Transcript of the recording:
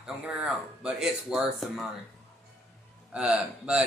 Don't get me wrong, but it's worth the money. But